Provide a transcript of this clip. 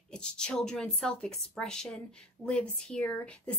It's children, self-expression lives here.